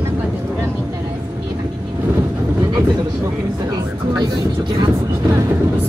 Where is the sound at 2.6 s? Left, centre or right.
Centre.